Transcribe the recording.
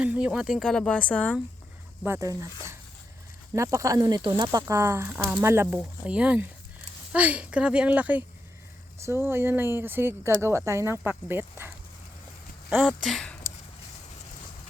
Yung ating kalabasang butternut. Napaka ano nito, napaka malabo. Ayan. Ay, grabe ang laki. So, ayan lang yun kasi gagawa tayo ng pakbet. At